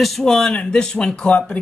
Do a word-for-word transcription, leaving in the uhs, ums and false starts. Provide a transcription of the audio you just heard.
This one and this one caught, but